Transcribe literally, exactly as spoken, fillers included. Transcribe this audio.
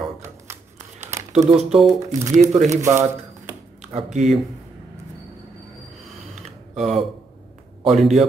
होता। तो दोस्तों ये तो रही बात आपकी ऑल इंडिया।